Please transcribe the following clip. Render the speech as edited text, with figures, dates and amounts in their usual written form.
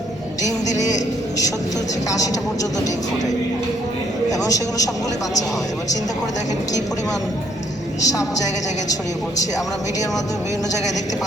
ডিম দিলে 70 থেকে 80টা পর্যন্ত ডিম ফোটে এবং সেগুলো সবগুলো বাচ্চা হয়। এবার চিন্তা করে দেখেন কি পরিমাণ সাপ জায়গায় জায়গায় ছড়িয়ে পড়ছে। আমরা মিডিয়ার মাধ্যমে বিভিন্ন জায়গায় দেখতে।